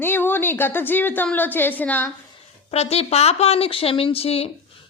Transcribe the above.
నీవు నీ గత జీవితంలో చేసిన ప్రతి పాపాన్ని క్షమించి.